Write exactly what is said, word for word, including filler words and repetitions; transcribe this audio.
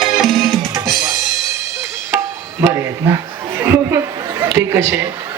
बरे आहेत ना? ते कसे आहेत?